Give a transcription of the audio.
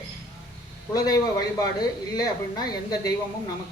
குலதெய்வ வழிபாடு இல்லை அப்படின்னா எந்த தெய்வமும் நமக்கு.